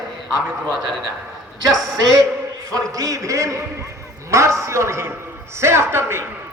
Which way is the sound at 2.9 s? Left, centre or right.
Right.